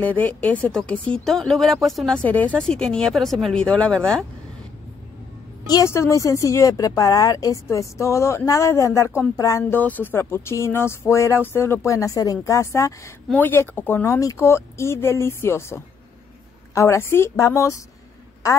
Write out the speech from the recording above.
Le dé ese toquecito. Le hubiera puesto una cereza si tenía, pero se me olvidó, la verdad. Y esto es muy sencillo de preparar, esto es todo. Nada de andar comprando sus frappuccinos fuera, ustedes lo pueden hacer en casa. Muy económico y delicioso. Ahora sí, vamos a